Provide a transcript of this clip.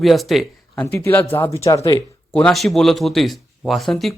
उभी असते आणि ती तिला जाब विचारते, कोणाशी बोलत होतीस? वासंती?